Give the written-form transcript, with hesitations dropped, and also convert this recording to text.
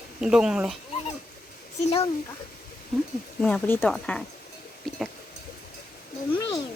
ลงเลย สิลงก็ เมื่อพอดีตอดหาย เปียก บ่แม่น